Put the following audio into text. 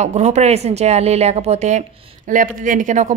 గృహప్రవేశం చేయాలి, లేకపోతే దేనికైనా ఒక